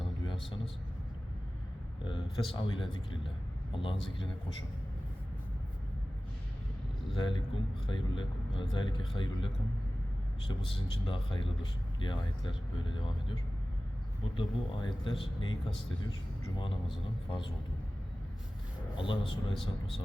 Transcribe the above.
Duyarsanız fes'av ila zikrillah. Allah'ın zikrine koşun. Zalikum hayrul lekum, zalike hayrul lekum. İşte bu sizin için daha hayırlıdır diye ayetler böyle devam ediyor. Burada bu ayetler neyi kastediyor? Cuma namazının farz olduğunu. Allah Resulü Aleyhisselatü Vesselam.